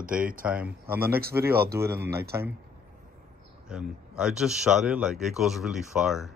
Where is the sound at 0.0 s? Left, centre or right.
Right.